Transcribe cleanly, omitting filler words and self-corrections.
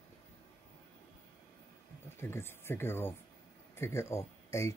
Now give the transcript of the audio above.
I think it's figure of 8.